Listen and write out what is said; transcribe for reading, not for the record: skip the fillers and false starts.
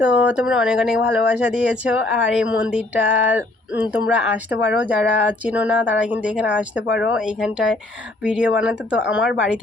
তো তোমরা অনেক অনেক ভালোবাসা দিয়েছো। আর এই মন্দিরটা তোমরা আসতে পারো, যারা চেনো না তারা কিন্তু এখানে আসতে পারো। এইখানটায় ভিডিও বানাতে তো আমার বাড়ি।